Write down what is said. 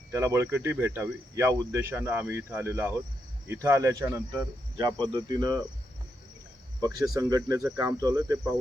त्याला बळकटी भेटावी या उद्देशानं आम्ही इथं आलेलो आहोत. इथं आल्याच्या नंतर ज्या पद्धतीनं पक्ष संघटनेचं काम चालू आहे ते पाहून.